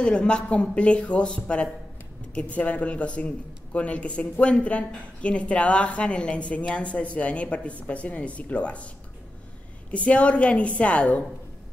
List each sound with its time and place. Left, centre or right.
0.0 s a man's voice: centre